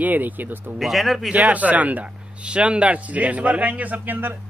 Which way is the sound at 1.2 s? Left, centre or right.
Centre.